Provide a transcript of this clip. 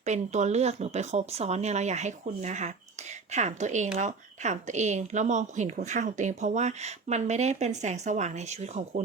เป็นตัวเลือกหรือไปคบซ้อนเนี่ยเราอยากให้คุณนะคะ ถามตัวเองแล้วถามตัวเองแล้วมองเห็นคุณค่าของตัวเอง เพราะว่ามันไม่ได้เป็นแสงสว่างในชีวิตของคุณ